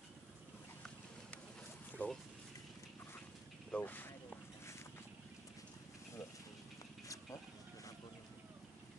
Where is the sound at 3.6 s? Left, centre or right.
Left.